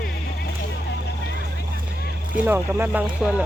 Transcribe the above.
พี่น้องก็มาบางส่วนแล้ว